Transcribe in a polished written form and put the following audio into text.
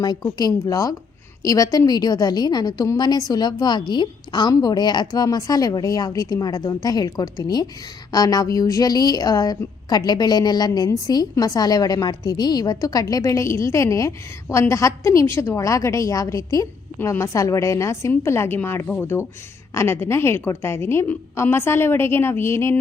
My cooking vlog. ಇವತ್ತಿನ ವಿಡಿಯೋದಲ್ಲಿ ನಾನು ತುಂಬಾ ಸುಲಭವಾಗಿ ಆಂಬೊಡೆ ಅಥವಾ ಮಸಾಲೆ ವಡೆ ಯಾವ ರೀತಿ ಮಾಡೋದು ಅಂತ ಹೇಳ್ಕೊಡ್ತೀನಿ. ನಾವು ಯೂಶ್ವಲಿ ಕಡಲೆಬೇಳೆನೆಲ್ಲ ನೆನೆಸಿ ಮಸಾಲೆ ವಡೆ ಮಾಡ್ತೀವಿ. ಇವತ್ತು ಕಡಲೆಬೇಳೆ ಇಲ್ಲದೇ ಒಂದು 10 ನಿಮಿಷದ ಒಳಗಡೆ ಯಾವ ರೀತಿ ಮಸಾಲೆ ವಡೆನ ಸಿಂಪಲಾಗಿ ಮಾಡಬಹುದು ಅನ್ನೋದನ್ನು ಹೇಳ್ಕೊಡ್ತಾ ಇದ್ದೀನಿ. ಮಸಾಲೆ ವಡೆಗೆ ನಾವು ಏನೇನು